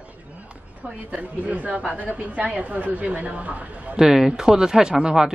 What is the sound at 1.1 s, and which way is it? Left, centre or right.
A woman's voice, right.